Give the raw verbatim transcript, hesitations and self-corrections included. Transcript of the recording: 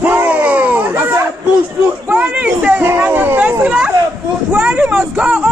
Push! I said push, push, Buhari is a, an embezzler. Buhari must go.